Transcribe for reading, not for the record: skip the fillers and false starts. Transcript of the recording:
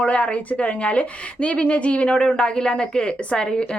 അറിയിച്ചു കഴിഞ്ഞാൽ നീ പിന്നെ ജീവനോടെ ഉണ്ടാകില്ല എന്നൊക്കെ.